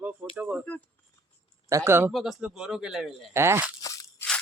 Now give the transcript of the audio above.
Photo बघ. दाखव. बघ कसलं गोरो केलाय वेळेला. अ?